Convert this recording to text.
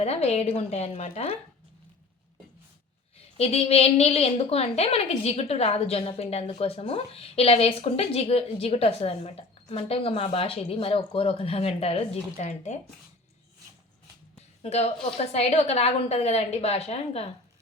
కదా, వేడిగా ఉంటాయి అన్నమాట. ఇది వేడి నీళ్ళు ఎందుకు అంటే మనకి జిగుటు రాదు జొన్న పిండి, అందుకోసము ఇలా వేసుకుంటే జిగుటు వస్తుంది అనమాట. అంటే ఇంకా మా భాష ఇది, మరి ఒక్కోరు ఒకలాగా అంటారు జిగుట అంటే. ఇంకా ఒక సైడ్ ఒకలాగా ఉంటుంది కదండి భాష. ఇంకా.